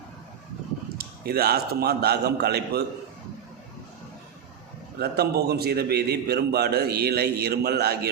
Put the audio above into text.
இது ஆஸ்துமா, தாகம், களைப்பு, இரத்தம் போகும் சீதபேதி, பெரும்பாடு, ஈழை, இருமல் ஆகிய.